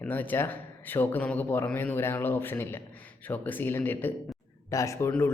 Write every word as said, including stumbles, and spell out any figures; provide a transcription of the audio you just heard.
എന്ന് വെച്ചാൽ ഷോക്ക് നമുക്ക് പുറമേ നിന്ന് ഊരാനുള്ള ഓപ്ഷൻ ഇല്ല. ഷോക്ക് സീലന്റ് ഇട്ട് ഡാഷ്ബോർഡിന്റെ.